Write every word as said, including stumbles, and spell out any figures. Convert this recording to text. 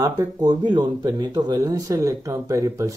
यहाँ पे कोई भी लोन पेयर नहीं, तो valence electron pair repulsion.